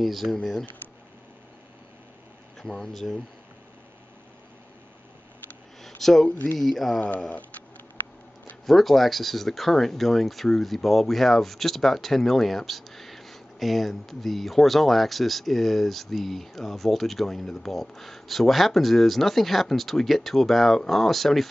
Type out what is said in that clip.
Me zoom in. Come on, zoom. So the vertical axis is the current going through the bulb. We have just about 10 milliamps, and the horizontal axis is the voltage going into the bulb. So what happens is nothing happens till we get to about 75.